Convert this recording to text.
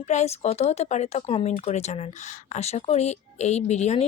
Price কত হতে পারে তা কমেন্ট করে জানান। আশা করি এই বিরিয়ানি।